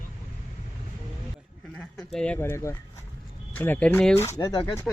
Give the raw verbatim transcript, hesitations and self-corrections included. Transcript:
એક વાર એક વાર એને કરીને એવું. લેતો.